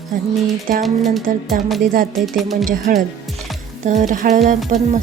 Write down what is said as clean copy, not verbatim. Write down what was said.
आणि त्यानंतर त्यामध्ये जाते ते म्हणजे हळद. तर हळद पण.